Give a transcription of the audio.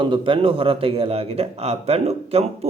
ಒಂದು ಪೆನ್ನು ಹೊರತೆಗೆಯಲಾಗಿದೆ. ಆ ಪೆನ್ನು ಕೆಂಪು.